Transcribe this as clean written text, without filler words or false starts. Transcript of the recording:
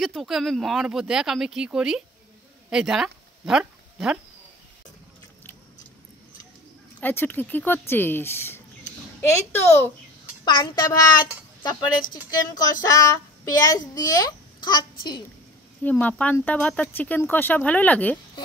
তোকে আমি মারবো, দেখ আমি কি করি। এই দাঁড়া, ধর ধর। এই ছুটকি, কি করছিস? এই তো পান্তা ভাত, তারপরে চিকেন কষা, পেঁয়াজ দিয়ে খাচ্ছি। এ মা, পান্তা ভাত আর চিকেন কষা ভালো লাগে?